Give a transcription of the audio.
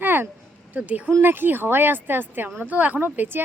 হ্যাঁ, তো দেখুন না কি হয় আস্তে আস্তে, আমরা তো এখনও বেঁচে।